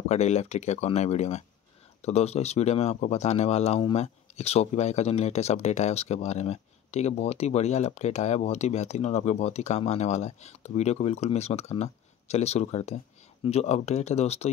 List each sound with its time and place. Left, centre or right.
0.1 s speech: left